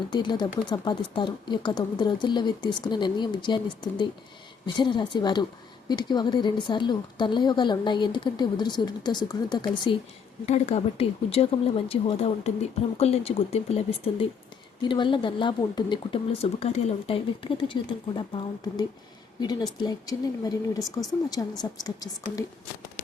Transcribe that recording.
పనితీరులో డబ్బులు సంపాదిస్తారు. ఈ యొక్క 9 రోజుల్లో వీరు తీసుకునే నిర్ణయం విజయాన్ని ఇస్తుంది. మిథున రాశి వారు వీటికి 1-2 సార్లు ధనయోగాలు ఉన్నాయి. ఎందుకంటే బుధుడు సూర్యుడితో శుక్రునితో కలిసి ఉంటాడు కాబట్టి ఉద్యోగంలో మంచి హోదా ఉంటుంది. ప్రముఖుల నుంచి గుర్తింపు లభిస్తుంది. దీనివల్ల ధనలాభం ఉంటుంది. కుటుంబంలో శుభకార్యాలు ఉంటాయి. వ్యక్తిగత జీవితం కూడా బాగుంటుంది. వీడియో నచ్చితే లైక్ చేయండి. మరిన్ని వీడియోస్ కోసం మా ఛానల్ సబ్స్క్రైబ్ చేసుకోండి.